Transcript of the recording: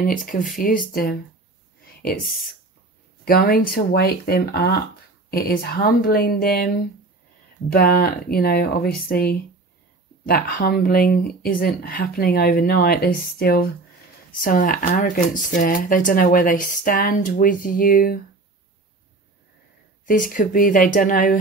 And it's confused them. It's going to wake them up. It is humbling them. But, you know, obviously that humbling isn't happening overnight. There's still some of that arrogance there. They don't know where they stand with you. This could be they don't know.